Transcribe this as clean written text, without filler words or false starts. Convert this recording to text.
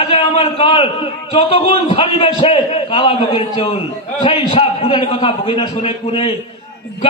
আমার কাল যতগুণ ছাড়িবে সে কালা বকের চুল। সেই সব গুণের কথা বগিনা শুনে কুনে।